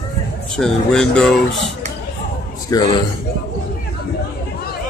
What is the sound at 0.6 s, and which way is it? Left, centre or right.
Speech, centre.